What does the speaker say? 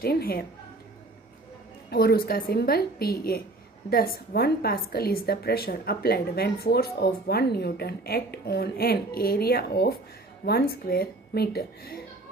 है और उसका symbol PA। Thus, 1 Pascal is the pressure applied when force of 1 Newton act on an area of 1 square meter.